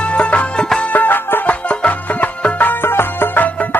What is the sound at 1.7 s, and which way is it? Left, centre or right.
Music, left.